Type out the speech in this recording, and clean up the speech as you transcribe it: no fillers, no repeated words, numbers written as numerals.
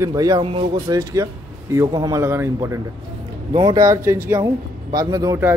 लेकिन भैया हम लोगों को सजेस्ट किया कि योकोहामा लगाना इंपॉर्टेंट है। दोनों टायर चेंज किया हूँ, बाद में दोनों टायर।